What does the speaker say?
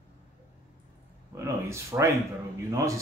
Bueno, it's frying, pero you know, si.